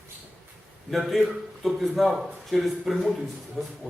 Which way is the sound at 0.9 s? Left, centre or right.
Centre.